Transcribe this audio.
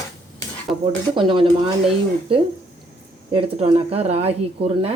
போட்டுட்டு கொஞ்சம் கொஞ்சமாக நெய் விட்டு எடுத்துட்டோம்னாக்கா ராகி குருணை.